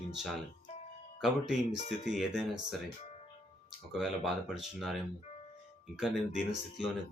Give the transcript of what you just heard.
జీవించాలి. కాబట్టి మీ స్థితి ఏదైనా సరే, ఒకవేళ బాధపడుచున్నారేమో, ఇంకా నేను దీనస్థితిలోనే.